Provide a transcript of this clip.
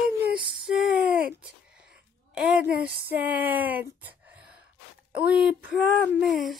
Innocent. Innocent. We promise.